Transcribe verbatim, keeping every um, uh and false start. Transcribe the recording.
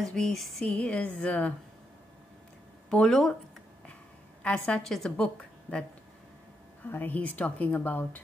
As we see is uh, Polo as such is a book that uh, he's talking about.